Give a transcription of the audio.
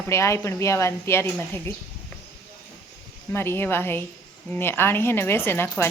આપણે આય પણ વ્યાવાની તૈયારીમાં થઈ ગઈ. મારી હેવા હે ને આણી હે ને વેસે નાખવાની.